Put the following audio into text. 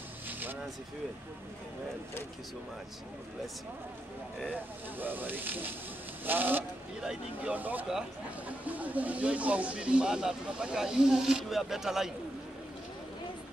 Bwana asifiwe. Amen. Thank you so much. God bless you. Mungu awabariki. Na hii line ingiondoka ijoin wahubiri, maana tunataka iwe a better line.